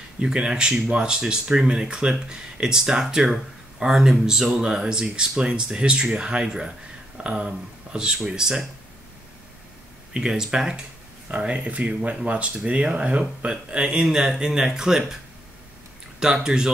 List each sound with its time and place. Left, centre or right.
0.2 s speech: centre
10.1 s speech: centre
11.2 s speech: right
16.4 s speech: centre